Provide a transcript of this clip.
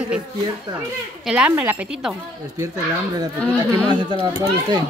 Despierta. El hambre, el apetito. Despierta el hambre, el apetito. Aquí me va a sentar a la par de usted.